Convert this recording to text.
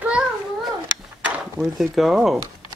Where'd they go?